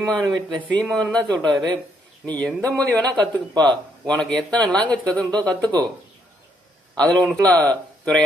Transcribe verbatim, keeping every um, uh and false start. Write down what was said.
சீமான் வீட்டில் சீமான் தான் சொல்றாரு, நீ எந்த மொழி வேணா கத்துக்குப்பா, உனக்கு எத்தனை லாங்குவேஜ் கத்துக்கோ கத்துக்கோ, அதுல உனக்கு துறை.